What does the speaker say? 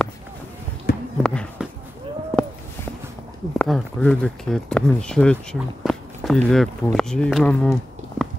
Da. I tako, ljudi, eto, mi šećemo i lijepo uživamo.